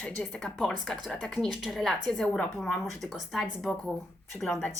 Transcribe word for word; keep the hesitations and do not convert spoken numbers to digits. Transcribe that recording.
Że jest taka Polska, która tak niszczy relacje z Europą, a może tylko stać z boku, przyglądać.